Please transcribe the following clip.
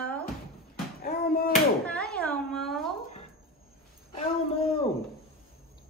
Elmo! Hi, Elmo. Elmo!